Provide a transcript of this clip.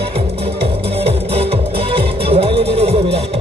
र अहिले मेरो।